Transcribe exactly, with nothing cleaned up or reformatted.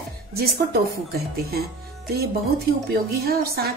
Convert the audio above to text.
जिसको टोफू कहते हैं। तो ये बहुत ही उपयोगी है और साथ।